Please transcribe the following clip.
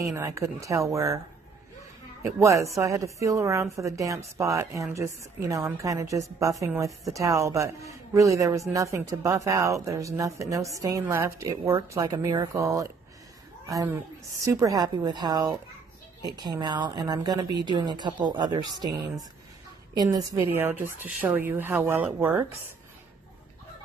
And I couldn't tell where it was, so I had to feel around for the damp spot and just, you know, I'm kind of just buffing with the towel, but really there was nothing to buff out. There's nothing, no stain left. It worked like a miracle. I'm super happy with how it came out, and I'm going to be doing a couple other stains in this video just to show you how well it works.